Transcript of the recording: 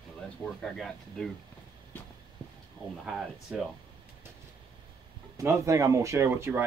The less work I got to do on the hide itself. Another thing I'm going to share with you right